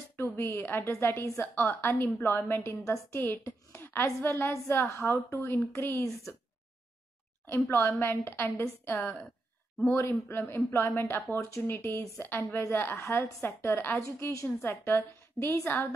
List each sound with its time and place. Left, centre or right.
0.1 s a woman's voice: left
3.2 s a woman's voice: left
5.8 s speech: left
7.4 s a woman's voice: left